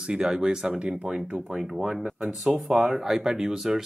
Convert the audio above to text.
See the iOS 17.2.1, and so far iPad users